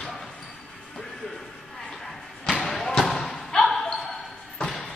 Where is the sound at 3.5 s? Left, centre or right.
Centre.